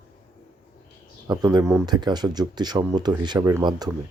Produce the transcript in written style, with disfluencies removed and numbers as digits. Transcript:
আপনাদের মন থেকে আসা যুক্তিসম্মত হিসাবের মাধ্যমে।